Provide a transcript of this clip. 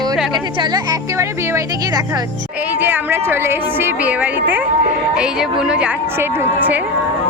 ঠিক আছে, চলো একেবারে বিয়ে বাড়িতে গিয়ে দেখা হচ্ছে। এই যে আমরা চলে এসেছি বিয়ে বাড়িতে, এই যে বুনু যাচ্ছে, ঢুকছে।